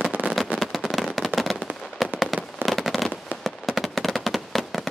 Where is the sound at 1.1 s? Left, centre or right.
Centre.